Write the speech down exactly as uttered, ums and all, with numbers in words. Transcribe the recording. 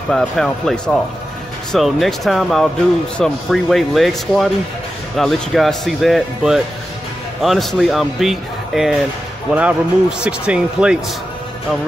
Five pound plates off. So next time I'll do some free weight leg squatting and I'll let you guys see that. But honestly, I'm beat, and when I remove sixteen plates, I'm